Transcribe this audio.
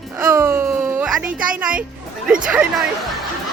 โอ้อะดีใจหน่อย ดีใจหน่อย